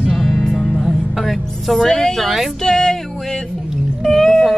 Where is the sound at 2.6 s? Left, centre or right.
Centre.